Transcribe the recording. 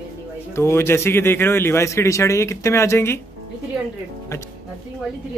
तो जैसे कि देख रहे हो, लिवाइस की टी शर्ट है, ये कितने में आ जाएंगी? 300। अच्छा। नथिंग वाली।